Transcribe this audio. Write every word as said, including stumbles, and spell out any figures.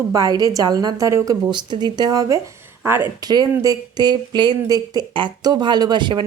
বাইরে জানলার ধারে ওকে বসতে দিতে হবে। আর ট্রেন দেখতে, প্লেন দেখতে এত ভালোবাসে, মানে।